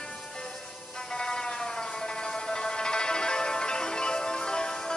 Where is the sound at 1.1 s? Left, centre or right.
Centre.